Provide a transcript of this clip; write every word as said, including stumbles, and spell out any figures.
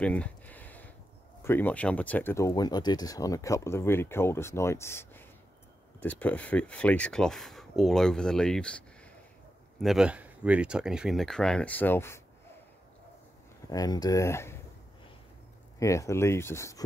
Been pretty much unprotected all winter. I did on a couple of the really coldest nights, just put a fleece cloth all over the leaves. Never really took anything in the crown itself. And uh, yeah, the leaves are